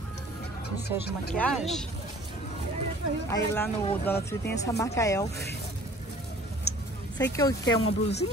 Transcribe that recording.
Pincel de maquiagem. Aí lá no Dollar Tree tem essa marca Elf. Sei que eu quero uma blusinha.